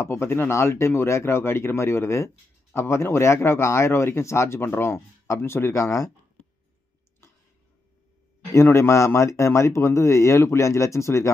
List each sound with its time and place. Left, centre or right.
0.0 s speech: left
5.8 s speech: left
8.5 s speech: left